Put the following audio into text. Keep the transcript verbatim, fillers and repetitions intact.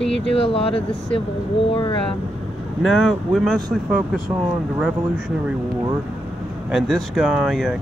Do you do a lot of the Civil War? Um... No, we mostly focus on the Revolutionary War, and this guy, uh,